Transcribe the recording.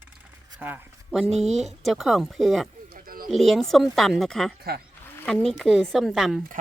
ค่ะ วันนี้เจ้าของเผือกเลี้ยงส้มตำนะคะ ค่ะ อันนี้คือส้มตำ